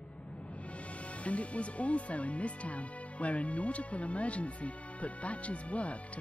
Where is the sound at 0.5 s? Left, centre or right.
Left.